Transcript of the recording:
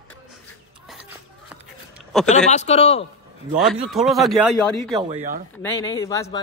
चलो बस करो। यार, ये तो थोड़ा सा गया यार, ये क्या हुआ यार? नहीं नहीं, बस बस।